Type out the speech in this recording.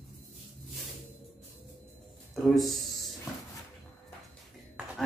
Terus.